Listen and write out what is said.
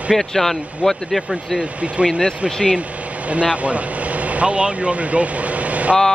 Pitch on what the difference is between this machine and that one. How long do you want me to go for?